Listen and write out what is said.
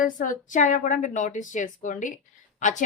వచ్చాయో కూడా మీరు నోటీస్ చేసుకోండి. ఆ.